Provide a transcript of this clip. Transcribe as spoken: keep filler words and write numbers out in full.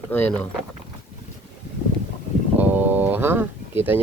Ayan o. Oh, ha? Kita niyo.